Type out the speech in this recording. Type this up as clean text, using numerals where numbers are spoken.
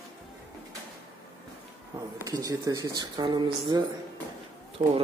Hop, ikkinchi etajga chiqqanimizda to'g'ri.